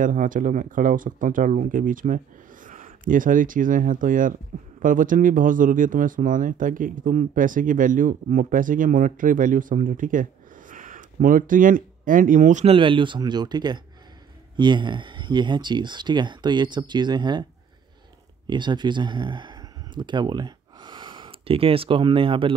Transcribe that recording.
यार हाँ चलो मैं खड़ा हो सकता हूँ चार लोगों के बीच में, ये सारी चीज़ें हैं। तो यार प्रवचन भी बहुत ज़रूरी है तुम्हें सुनाने, ताकि तुम पैसे की वैल्यू, पैसे की मॉनेटरी वैल्यू समझो, ठीक है, monetary and emotional value समझो, ठीक है। ये है चीज़, ठीक है। तो ये सब चीज़ें हैं, ये सब चीज़ें हैं, तो क्या बोलें, ठीक है। इसको हमने यहाँ पे।